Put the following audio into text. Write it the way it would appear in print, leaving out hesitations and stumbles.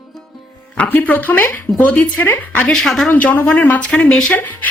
আপনি প্রথমে গদি ছেড়ে আগে সাধারণ জনগণের মাঝখানে মেশেন।